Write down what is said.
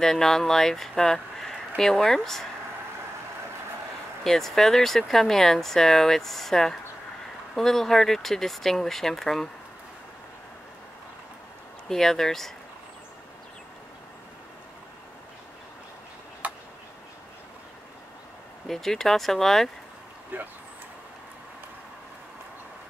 The non-live mealworms. His feathers have come in, so it's a little harder to distinguish him from the others. Did you toss alive? Yes.